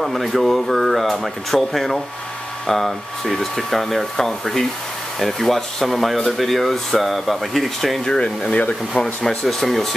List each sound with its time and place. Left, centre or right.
0.0 s speech: centre
8.0 s speech: centre